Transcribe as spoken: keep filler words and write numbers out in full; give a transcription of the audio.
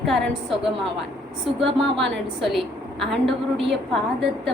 காரன் சுகமாவான் சுகமாவான் என்று சொல்லி ஆண்டவருடைய பாதத்தை.